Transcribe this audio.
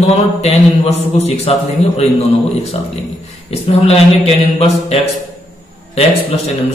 दोनों tan inverse को एक साथ लेंगे और इन दोनों को एक साथ लेंगे। इसमें हम लगाएंगे tan inverse x x plus tan inverse।